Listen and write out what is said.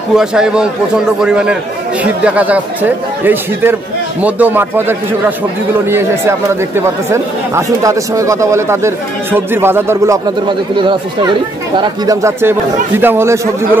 কুয়াশা এবং প্রচন্ড পরিমাণের শীত দেখা যাচ্ছে। এই শীতের মধ্যেও মাঠ পর্যায়ের কৃষকরা সবজিগুলো নিয়ে এসেছে, আপনারা দেখতে পাচ্ছেন। আসুন তাদের সঙ্গে কথা বলে তাদের সবজির বাজার দরগুলো আপনাদের মাঝে তুলে ধরার চেষ্টা করি। তারা কি দাম চাচ্ছে এবং কি দাম হলে সবজিগুলো।